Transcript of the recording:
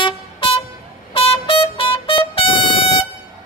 (no speech)